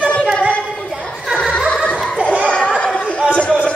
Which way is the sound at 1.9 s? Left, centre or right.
Centre.